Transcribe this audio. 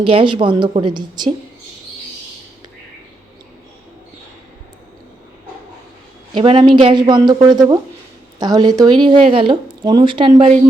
Gas বন্ধ করে দিচ্ছি। এবার আমি গ্যাস বন্ধ করে দেবো। তাহলে তৈরি হয়ে গেল অনুষ্ঠান বাড়ির।